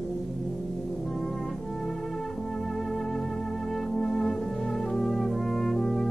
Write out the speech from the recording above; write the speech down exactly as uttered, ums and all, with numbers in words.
(no speech)